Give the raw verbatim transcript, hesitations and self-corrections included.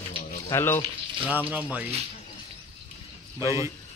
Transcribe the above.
Hello. Ram Ram भाई। भाई।